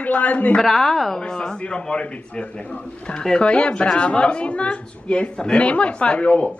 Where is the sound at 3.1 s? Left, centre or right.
Centre.